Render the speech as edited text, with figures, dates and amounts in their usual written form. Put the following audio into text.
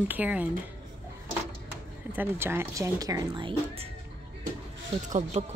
Karen. Is that a giant Jan Karon light? So it's called Book.